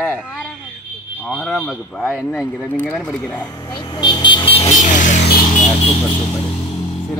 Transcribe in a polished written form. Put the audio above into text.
ஆறாம் வகுப்பா? என்ன இங்கே தானே படிக்கிற? Super super. சரி.